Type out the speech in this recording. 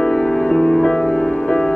(no speech)